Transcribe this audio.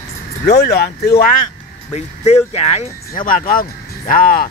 Rối loạn tiêu hóa, bị tiêu chảy nha bà con. Đó.